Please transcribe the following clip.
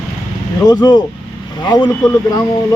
ఈరోజు రావులకొల్లు గ్రామంలో.